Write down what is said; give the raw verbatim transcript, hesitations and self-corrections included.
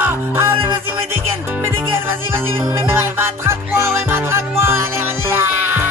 Allez, vas-y, mais dégaine, mais dégaine, vas-y, vas-y, mais, mais, matraque-moi, ouais, matraque-moi, allez, vas-y.